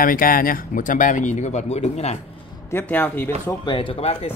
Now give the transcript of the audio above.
30k nhá, 130.000 cái vật mũi đứng như này. Tiếp theo thì bên shop về cho các bác cái.